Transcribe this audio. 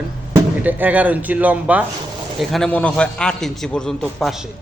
এটা 11 ইঞ্চি লম্বা, এখানে মনে হয় 8 ইঞ্চি পর্যন্ত পাশে।